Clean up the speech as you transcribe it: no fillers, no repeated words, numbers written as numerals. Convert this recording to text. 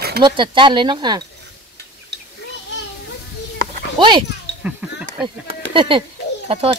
รสจัดจ้านเลยเนาะค่ะ อุ้ย ขอโทษ